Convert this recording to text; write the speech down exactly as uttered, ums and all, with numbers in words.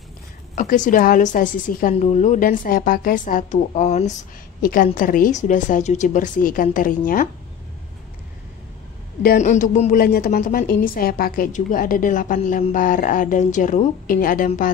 Oke, sudah halus, saya sisihkan dulu dan saya pakai satu ons ikan teri. Sudah saya cuci bersih ikan terinya. Dan untuk bumbu lainnya teman-teman, ini saya pakai juga ada delapan lembar uh, daun jeruk, ini ada empat.